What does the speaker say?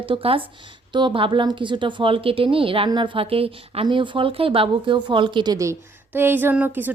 তো কাজ, তো ভাবলাম কিছুটা ফল কেটে নিই, রান্নার ফাঁকে আমিও ফল খাই, বাবুকেও ফল কেটে দিই। তো এই জন্য কিছু।